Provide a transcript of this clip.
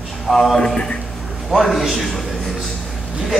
One of the issues with it is you get.